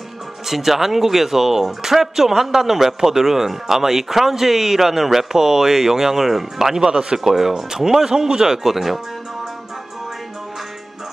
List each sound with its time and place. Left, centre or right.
0.5 s speech: centre; by 7.2 s right
7.2 s speech: centre
8.6 s speech: centre